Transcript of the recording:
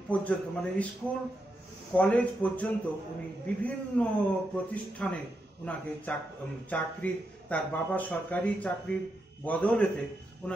পর্যন্ত, মানে school college পর্যন্ত উনি বিভিন্ন প্রতিষ্ঠানে ওনাকে চাকরির, তার বাবা সরকারি চাকরির বদৌলতে।